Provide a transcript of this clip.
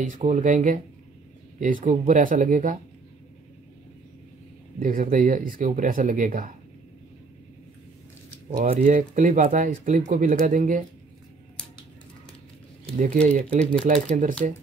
इसको लगाएंगे, ये इसके ऊपर ऐसा लगेगा, देख सकते हैं ये इसके ऊपर ऐसा लगेगा। और ये क्लिप आता है, इस क्लिप को भी लगा देंगे। देखिए ये क्लिप निकला इसके अंदर से।